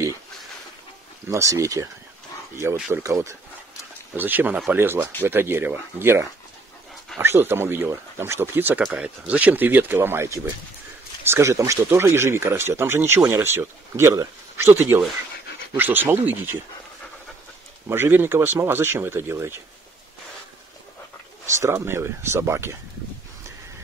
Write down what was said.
На свете. Я вот только вот... Зачем она полезла в это дерево? Гера, а что ты там увидела? Там что, птица какая-то? Зачем ты ветки ломаете вы? Скажи, там что, тоже ежевика растет? Там же ничего не растет. Герда, что ты делаешь? Вы что, смолу едите? Можжевельниковая смола, зачем вы это делаете? Странные вы собаки.